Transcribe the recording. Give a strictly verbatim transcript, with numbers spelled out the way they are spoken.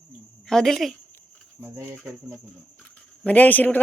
ಹೌದಿಲ್ರಿ? ಮದ್ವೆಗೆ ಕರಿತೀನಿ. ಮದ್ವೆಗೆ ಸೀರೆ ಉಟ್ಕೊ.